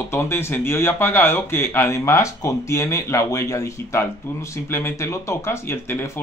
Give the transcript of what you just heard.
Botón de encendido y apagado que además contiene la huella digital. Tú simplemente lo tocas y el teléfono